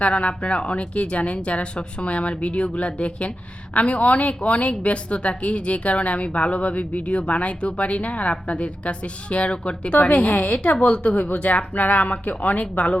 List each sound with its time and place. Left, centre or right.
0.0 s speech: left